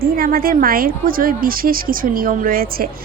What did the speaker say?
দিন আমাদের মায়ের পুজোয় বিশেষ কিছু নিয়ম রয়েছে।